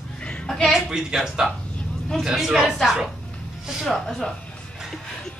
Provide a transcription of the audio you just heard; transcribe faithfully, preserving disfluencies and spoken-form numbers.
Okay? Once you breathe, you gotta stop. Okay, that's the Once you breathe, you gotta rule. That's the stop. rule. That's the rule, that's the rule.